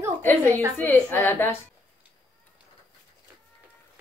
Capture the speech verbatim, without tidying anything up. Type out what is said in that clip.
Eze, you see Adash.